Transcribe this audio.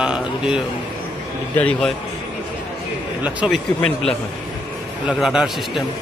যদি দিগদাৰী হয়, এইবিলাক চব ইকুইপমেণ্টবিলাক হয়। এইবিলাক ৰাডাৰ ছিষ্টেম।